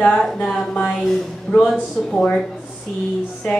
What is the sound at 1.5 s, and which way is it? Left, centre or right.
Speech, centre.